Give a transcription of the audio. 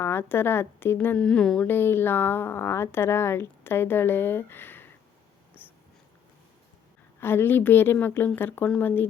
ಆ ಥರ ಅತ್ತಿದ್ದು ನಾನು ನೋಡೇ ಇಲ್ಲ, ಆ ಥರ ಅಳ್ತಾ ಇದ್ದಾಳೆ. ಅಲ್ಲಿ ಬೇರೆ ಮಕ್ಳನ್ನ ಕರ್ಕೊಂಡು ಬಂದಿದ್ದು.